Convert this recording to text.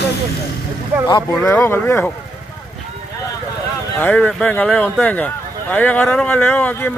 Ah, pues León, el viejo. Ahí, venga, León, tenga. Ahí agarraron al león aquí en